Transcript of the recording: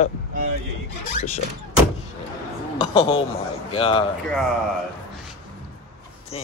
Yeah, you can. For sure. Oh my God. God.